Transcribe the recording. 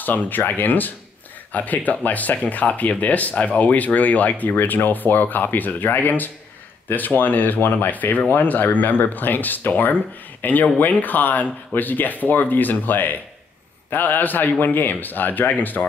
Some dragons. I picked up my second copy of this. I've always really liked the original foil copies of the dragons. This one is one of my favorite ones. I remember playing Storm, and your win con was you get 4 of these in play. That's how you win games. Dragonstorm.